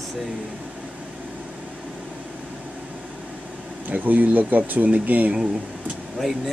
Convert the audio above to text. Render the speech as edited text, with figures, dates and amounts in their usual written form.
Say, Like who you look up to in the game? Who? Right now.